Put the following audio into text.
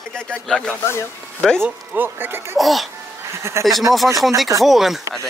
Kijk, kijk, kijk, Daniel, Daniel. Beet? Oh, kijk, kijk, kijk. Oh, deze man vangt gewoon dikke voren.